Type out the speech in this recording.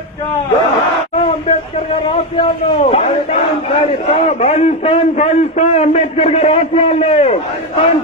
అంబేద్కర్ గారి ఆశయాలను సాధిస్తాం, సాధిస్తాం, సాధిస్తాం. అంబేద్కర్ గారి ఆశయాలను.